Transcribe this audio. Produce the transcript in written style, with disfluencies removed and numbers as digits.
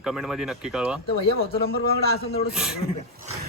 कमेंटमध्ये नक्की कळवा. तर भैया भाऊचा नंबर कोणाकडे असेल तेवढं.